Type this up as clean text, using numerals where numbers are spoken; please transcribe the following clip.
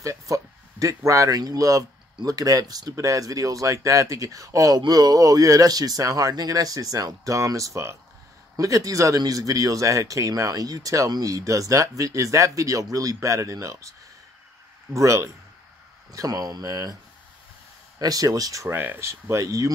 dick rider and you love looking at stupid ass videos like that, thinking, oh yeah, that shit sound hard. Nigga, that shit sound dumb as fuck. Look at these other music videos that had came out and you tell me, is that video really better than those? Really? Come on, man. That shit was trash. But you